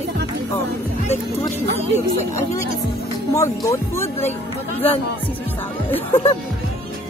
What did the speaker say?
Like too much leaves. Like I feel like it's more goat food like than Caesar salad.